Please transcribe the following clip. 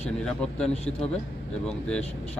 নিরাপত্তা নিশ্চিত হবে এবং দেশ।